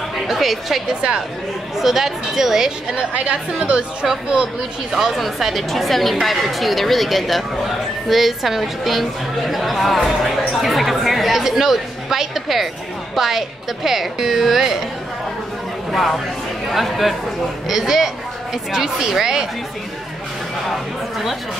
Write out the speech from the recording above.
Okay, check this out. So that's delish, and I got some of those truffle blue cheese olives on the side. They're $2.75 for two. They're really good though. Liz, tell me what you think. Wow. Tastes like a pear. Is it? No, bite the pear. Bite the pear. Do it. Wow, that's good. Is it? It's juicy, right? Juicy. It's delicious.